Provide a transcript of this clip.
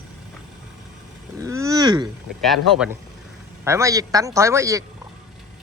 ในการเข้าบัดนี้ ถอยมาอีกตันถอยมาอีก